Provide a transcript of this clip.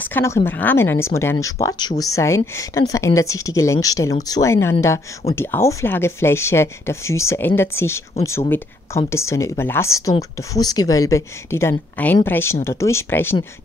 Das kann auch im Rahmen eines modernen Sportschuhs sein, dann verändert sich die Gelenkstellung zueinander und die Auflagefläche der Füße ändert sich und somit kommt es zu einer Überlastung der Fußgewölbe, die dann einbrechen oder durchbrechen.